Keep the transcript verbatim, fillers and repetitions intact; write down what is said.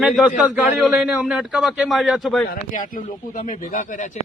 તમે દસ દસ ગાડીઓ લઈને અમને અટકાવવા કેમ આવ્યા છો ભાઈ? કારણ કે આટલું લોકો તમે ભેગા કર્યા છે.